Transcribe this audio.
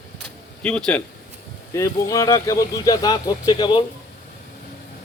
কি বুঝছেন? এই বকনাটা কেবল দুইটা দাঁত হচ্ছে কেবল।